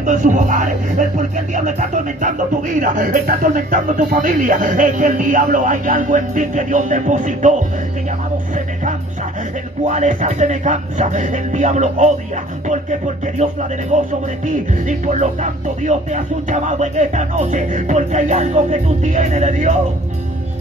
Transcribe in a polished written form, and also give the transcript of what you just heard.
En sus hogares, el por qué el diablo está atormentando tu vida, está atormentando tu familia. Es que el diablo, hay algo en ti que Dios depositó, que llamado semejanza, el cual esa semejanza el diablo odia. ¿Por qué? Porque Dios la delegó sobre ti, y por lo tanto Dios te hace un llamado en esta noche, porque hay algo que tú tienes de Dios.